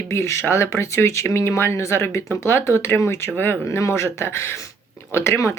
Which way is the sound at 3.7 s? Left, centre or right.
Left.